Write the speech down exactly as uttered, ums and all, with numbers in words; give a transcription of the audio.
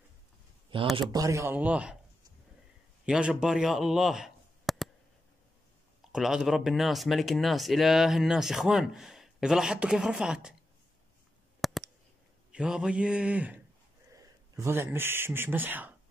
يا جبار يا الله، يا جبار يا الله. قل أعوذ برب الناس، ملك الناس، إله الناس. يا إخوان إذا لاحظتوا كيف رفعت يا بيي، الوضع مش مش مزحة.